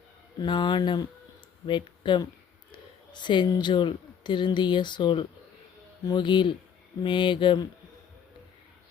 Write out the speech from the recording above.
நாணம் வெட்கம். செஞ்சொல் திருந்திய சொல். முகில் மேகம்.